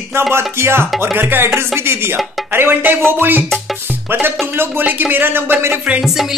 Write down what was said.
इतना बात किया और घर का एड्रेस भी दे दिया। अरे वन टाइम वो बोली, मतलब तुम लोग बोले कि मेरा नंबर मेरे फ्रेंड से मिला।